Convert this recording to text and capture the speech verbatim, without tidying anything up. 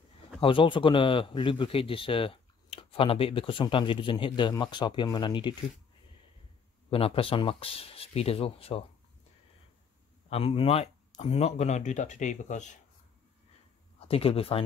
I was also gonna lubricate this uh, fan a bit because sometimes it doesn't hit the max R P M when I need it to, when I press on max speed as well. So I'm not I'm not gonna do that today because I think it'll be fine.